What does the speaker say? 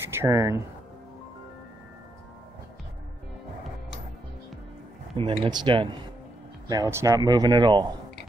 Turn. And then it's done. Now it's not moving at all.